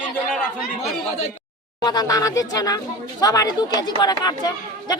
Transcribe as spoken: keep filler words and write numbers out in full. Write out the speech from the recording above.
মতন দানা দিচ্ছে না, সবারই দু কেজি করে কাটছে। যেটা।